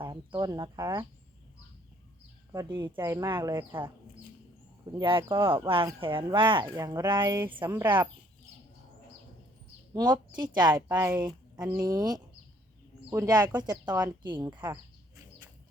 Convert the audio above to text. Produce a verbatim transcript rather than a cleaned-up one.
ามต้นนะคะ ก็ดีใจมากเลยค่ะ คุณยายก็วางแผนว่าอย่างไรสำหรับ งบที่จ่ายไปอันนี้ คุณยายก็จะตอนกิ่งค่ะ